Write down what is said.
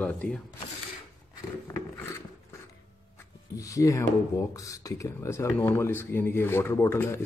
आती है। ये है वो बॉक्स, ठीक है। वैसे आप नॉर्मल इस यानी कि वाटर बॉटल है।